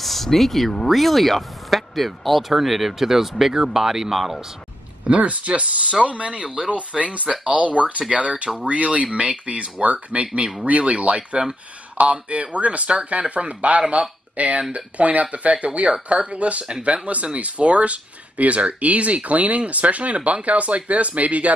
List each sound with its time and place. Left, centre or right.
0.0 s speech: centre
3.5 s speech: right
3.8 s speech: centre
5.0 s speech: right
7.0 s speech: right